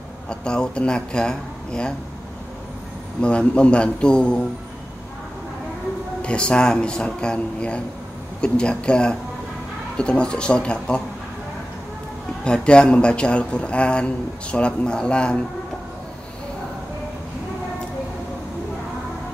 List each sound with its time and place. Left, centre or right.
0.3 s speech: centre
3.2 s speech: centre
6.2 s speech: centre
12.4 s speech: centre